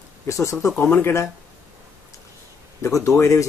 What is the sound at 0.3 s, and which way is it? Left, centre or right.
Speech, left.